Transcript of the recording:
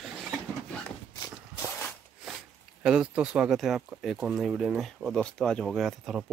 Hello दोस्तों, स्वागत है आपका एक और नई वीडियो में। और दोस्तों आज हो गया था थोड़ा।